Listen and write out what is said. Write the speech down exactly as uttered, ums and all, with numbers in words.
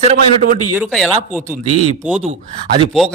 స్థిరమైనటువంటి ఎరుక ఎలా పోతుంది? పోదు. అది పోక.